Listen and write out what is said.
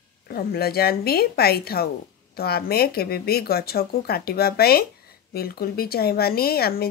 ଅମ୍ଳଜାନ ବି ପାଇଥାଉ। ତ ଆମେ କେବେ ବି ଗଛକୁ କାଟିବା ପାଇଁ ବିଲକୁଲ ବି ଚାହିଁବାନି। ଆମେ।